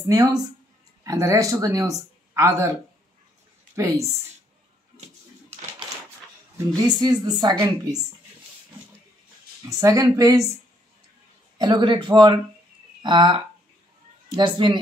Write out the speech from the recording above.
News and the rest of the news other page. This is the second page. Second page allocated for that's been.